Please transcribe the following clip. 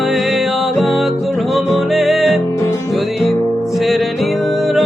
অবাক ভ্রমণে, যদি ইচ্ছের নীল।